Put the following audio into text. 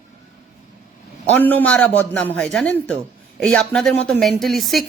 অন্য মারা বদনাম হয়, জানেন তো? এই আপনাদের মতো মেন্টালি সিক।